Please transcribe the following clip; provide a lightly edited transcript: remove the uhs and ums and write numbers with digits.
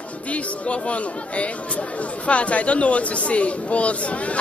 This governor, eh? In fact, I don't know what to say, but.